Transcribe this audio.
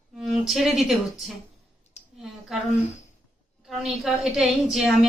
ছেড়ে দিতে হচ্ছে। কারণ কারণ এটাই যে আমি।